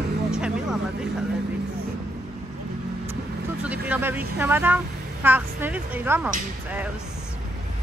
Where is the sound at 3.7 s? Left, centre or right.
Centre.